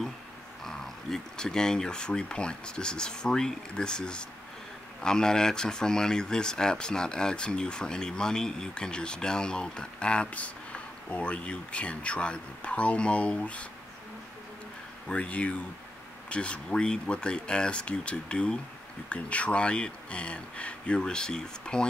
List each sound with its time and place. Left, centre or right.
0.7 s speech: centre
15.0 s speech: left